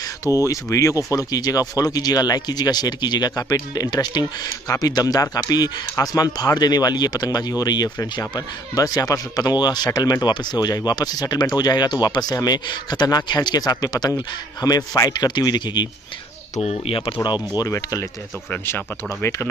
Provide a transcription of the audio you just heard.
तो इस वीडियो को फॉलो कीजिएगा, लाइक कीजिएगा, शेयर कीजिएगा। काफ़ी इंटरेस्टिंग, काफ़ी दमदार, काफ़ी आसमान फाड़ देने वाली ये पतंगबाजी हो रही है फ्रेंड्स। यहाँ पर बस यहाँ पर पतंगों का सेटलमेंट वापस से हो जाए, वापस से सेटलमेंट हो जाएगा तो वापस से हमें खतरनाक खींच के साथ में पतंग हमें फाइट करती हुई दिखेगी। तो यहाँ पर थोड़ा हम और वेट कर लेते हैं। तो फ्रेंड्स यहाँ पर थोड़ा वेट करना।